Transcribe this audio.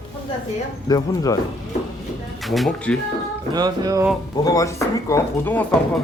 혼자세요? 네, 혼자요. 뭐 먹지? 안녕하세요. 뭐가 맛있습니까? 고등어 쌈밥.